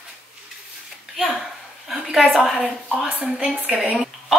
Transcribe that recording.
But yeah, I hope you guys all had an awesome Thanksgiving.